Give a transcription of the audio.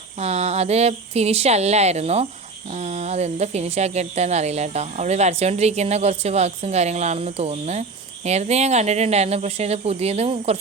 അത് ഫിനിഷ് അല്ലായിരുന്നു. അതെന്താ ഫിനിഷ് ആക്കി എടുത്തതെന്ന് അറിയില്ല കേട്ടോ. അവിടെ വരച്ചുകൊണ്ടിരിക്കുന്ന കുറച്ച് വർക്ക്സും കാര്യങ്ങളാണെന്ന് തോന്നുന്നു. നേരത്തെ ഞാൻ കണ്ടിട്ടുണ്ടായിരുന്നു, പക്ഷേ ഇത് പുതിയതും കുറച്ച്.